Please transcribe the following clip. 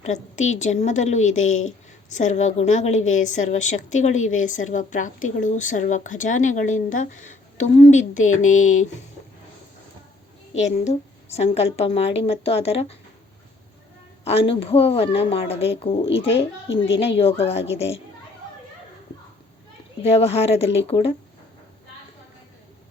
ಪ್ರತಿ ಜನ್ಮದಲ್ಲೂ ಇದೆ. ಸರ್ವ ಗುಣಗಳಿವೆ, ಸರ್ವ ಶಕ್ತಿಗಳಿವೆ, ಸರ್ವ ಪ್ರಾಪ್ತಿಗಳು, ಸರ್ವ ಖಜಾನೆಗಳಿಂದ ತುಂಬಿದ್ದೇನೆ ಎಂದು ಸಂಕಲ್ಪ ಮಾಡಿ ಮತ್ತು ಅದರ ಅನುಭವವನ್ನು ಮಾಡಬೇಕು. ಇದೇ ಇಂದಿನ ಯೋಗವಾಗಿದೆ. ವ್ಯವಹಾರದಲ್ಲಿ ಕೂಡ.